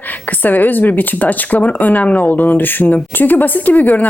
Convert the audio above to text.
kısa ve öz bir biçimde açıklamanın önemli olduğunu düşündüm. Çünkü basit gibi görünen